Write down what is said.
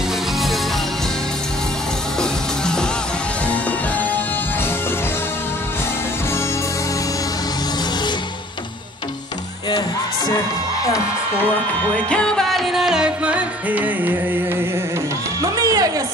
Yeah, say, we can't ball in a life, man. Yeah. Mommy, hear you.